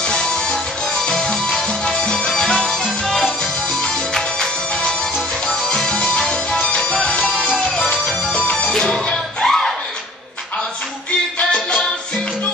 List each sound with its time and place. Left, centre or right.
0.1 s music: centre
7.3 s music: centre
7.6 s music: centre
11.3 s music: centre